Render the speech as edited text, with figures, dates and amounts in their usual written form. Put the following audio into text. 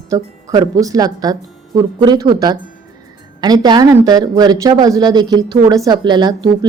खरपूस लागतात, कुरकुरीत होतात. आणि त्यानंतर वरच्या बाजूला देखील थोडंसं आपल्याला तूप.